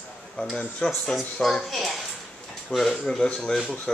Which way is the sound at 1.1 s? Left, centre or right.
Centre.